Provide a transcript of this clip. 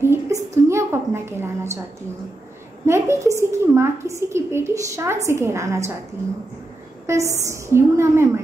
भी इस दुनिया को अपना कहलाना चाहती हूँ। मैं भी किसी की माँ, किसी की बेटी शान से कहलाना चाहती हूँ। बस यूँ ना मैं।